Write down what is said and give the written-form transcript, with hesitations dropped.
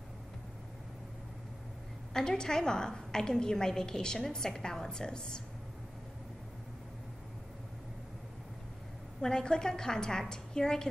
Under Time Off, I can view my vacation and sick balances. When I click on Contact, here I can